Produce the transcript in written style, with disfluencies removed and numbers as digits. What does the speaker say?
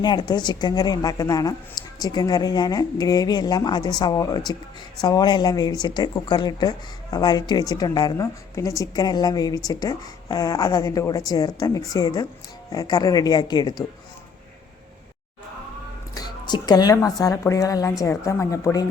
പിന്നെ അടുത്തത് ചിക്കൻ കറി ഉണ്ടാക്കുന്നതാണ്. ചിക്കൻ കറി ഞാൻ ഗ്രേവിയെല്ലാം ആദ്യം സവോളയെല്ലാം വേവിച്ചിട്ട് കുക്കറിലിട്ട് വഴറ്റി വെച്ചിട്ടുണ്ടായിരുന്നു. പിന്നെ ചിക്കനെല്ലാം വേവിച്ചിട്ട് അതതിന്റെ കൂടെ ചേർത്ത് മിക്സ് ചെയ്ത് കറി റെഡിയാക്കിയെടുത്തു. ചിക്കനിൽ മസാലപ്പൊടികളെല്ലാം ചേർത്ത് മഞ്ഞൾപ്പൊടിയും.